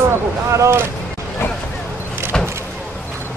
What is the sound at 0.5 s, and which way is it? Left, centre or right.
Speech, right.